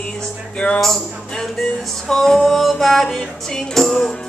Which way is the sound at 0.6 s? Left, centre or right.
Left.